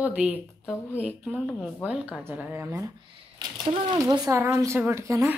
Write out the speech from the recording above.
तो देखता हूँ एक मिनट, मोबाइल कहाँ चला गया मेरा। चलो मैं बस आराम से बैठ के ना।